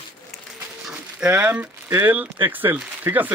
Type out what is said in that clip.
M L XL, ঠিক আছে।